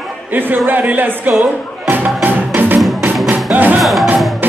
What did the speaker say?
If you're ready, let's go.